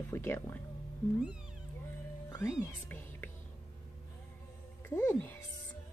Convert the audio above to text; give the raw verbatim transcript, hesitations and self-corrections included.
If we get one. Hmm? Goodness, baby. Goodness.